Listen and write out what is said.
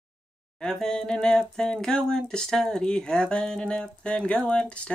Having a nap, then going to study. Having a nap, then going to study.